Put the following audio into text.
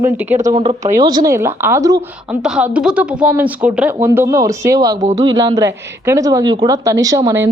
Ticket ತೊಗೊಂಡ್ರೆ ಪ್ರಯೋಜನ ಇಲ್ಲ. ಆದರೂ ಅಂತಹ ಅದ್ಭುತ ಪರ್ಫಾರ್ಮೆನ್ಸ್ ಕೊಟ್ಟರೆ ಒಂದೊಮ್ಮೆ ಅವ್ರು ಸೇವ್ ಆಗ್ಬೋದು. ಇಲ್ಲಾಂದರೆ ಖಂಡಿತವಾಗಿಯೂ ಕೂಡ ತನಿಷಾ ಮನೆಯಿಂದ.